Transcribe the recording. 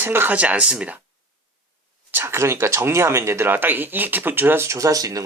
생각하지 않습니다. 자, 그러니까 정리하면 얘들아, 딱 이렇게 조사할 수 있는.